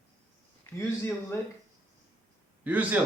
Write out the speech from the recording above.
100 yıllık. 100 yıl.